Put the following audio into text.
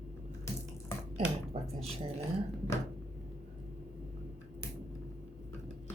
Evet, bakın şöyle.